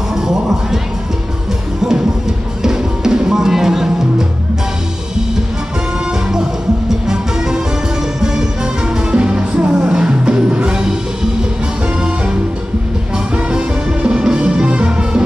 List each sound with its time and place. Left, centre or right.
0.1 s speech: centre
2.6 s music: centre
6.9 s music: centre
9.1 s music: right
13.5 s music: right